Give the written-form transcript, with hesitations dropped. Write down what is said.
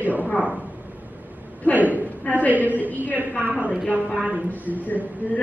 9号退伍，那所以就是1月8号的180时辰。